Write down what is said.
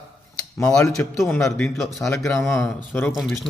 మా వాళ్ళు చెప్తూ ఉన్నారు దీంట్లో సాలగ్రామ స్వరూపం విష్ణు.